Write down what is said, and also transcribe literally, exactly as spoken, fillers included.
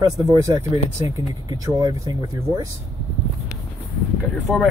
Press the voice activated sync and you can control everything with your voice. Got your four by